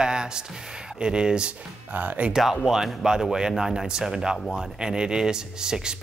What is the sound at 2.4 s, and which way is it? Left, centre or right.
Speech, centre.